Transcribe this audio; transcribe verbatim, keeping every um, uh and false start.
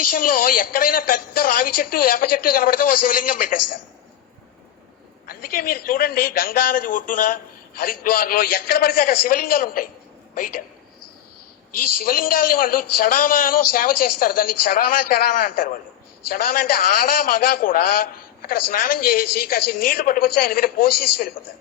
దేశంలో ఎక్కడైనా పెద్ద రావి చెట్టు, వేప చెట్టు కనబడితే ఓ శివలింగం పెట్టేస్తారు. అందుకే మీరు చూడండి, గంగానది ఒడ్డున హరిద్వార్లో ఎక్కడ పడితే అక్కడ శివలింగాలు ఉంటాయి బయట. ఈ శివలింగాల్ని వాళ్ళు చడానాను సేవ చేస్తారు. దాన్ని చడానా చడానా అంటారు వాళ్ళు. చడానా అంటే ఆడ మగ కూడా అక్కడ స్నానం చేసి కాసి నీళ్లు పట్టుకొచ్చి ఆయన మీద పోసేసి వెళ్ళిపోతారు.